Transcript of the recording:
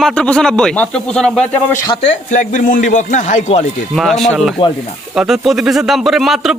মাত্র 95। মাত্র 95,000 টাকা পাবে, সাথে ফ্লেকভির মুন্ডি বকনা, হাই কোয়ালিটির, নরমাল কোয়ালিটি না। অর্থাৎ প্রতি পিসের দাম পড়ে মাত্র।